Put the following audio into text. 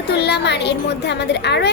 তুললাম। আর এর মধ্যে আমাদের আরও।